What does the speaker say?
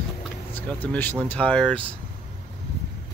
It's got the Michelin tires.